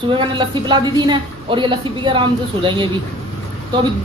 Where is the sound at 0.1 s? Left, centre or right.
Centre.